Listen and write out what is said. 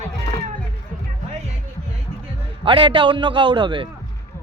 আরে এটা অন্য কাউর হবে।